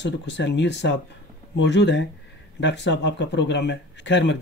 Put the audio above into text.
तसद्दुक हुसैन मीर साहब मौजूद हैं। डॉक्टर साहब, आपका प्रोग्राम में खैर।